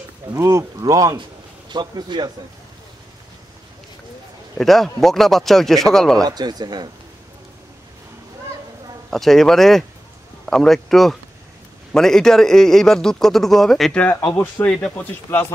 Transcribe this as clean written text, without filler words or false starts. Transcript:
রূপ রং সবকিছুই আছে। এটা বকনা বাচ্চা হয়েছে সকালবেলা। বাচ্চা হয়েছে, হ্যাঁ। আচ্ছা, এবারে আমরা একটু মানে এটার এইবার দুধ কতটুকু হবে? এটা অবশ্যই এটা 25 প্লাস।